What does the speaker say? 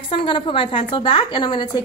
Next, I'm going to put my pencil back and I'm going to take